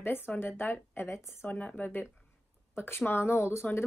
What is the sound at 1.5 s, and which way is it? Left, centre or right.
Speech, left.